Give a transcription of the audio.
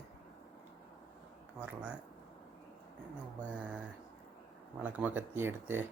வரல. நம்ம வழக்கமாக கத்தியை எடுத்து.